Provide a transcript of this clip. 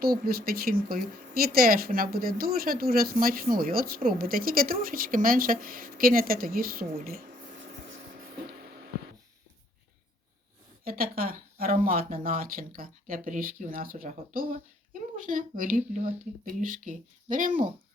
Картоплю з печінкою, і теж вона буде дуже-дуже смачною. От спробуйте, тільки трошечки менше вкинете тоді солі. Така ароматна начинка для пиріжків у нас вже готова, і можна виліплювати пиріжки. Беремо.